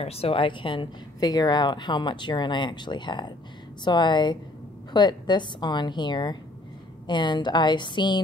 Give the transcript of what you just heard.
So I can figure out how much urine I actually had. So I put this on here, and I seen